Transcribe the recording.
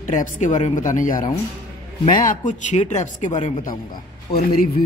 Traps के बारे में बताने जा रहा हूँ। मैं आपको 6 ट्रैप्स के बारे में बताऊंगा और मेरी।